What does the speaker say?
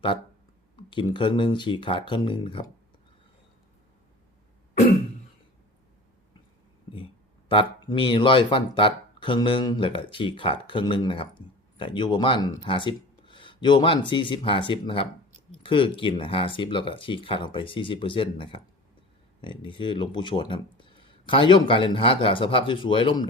ตัด กินเครื่องนึงฉีกขาดเครื่องนึงนะครับ นี่ตัดมีรอยฟันตัดเครื่องนึงแล้วก็ฉีกขาดเครื่องนึงนะครับก็อยู่ประมาณ50อยู่ประมาณ40 50นะครับ คือกิน50แล้วก็ฉีกขาดออกไป40%นะครับ นี่คือหลวงปู่โชติครับ ค่านิยมการเล่นหาแต่สภาพสวยๆร่ม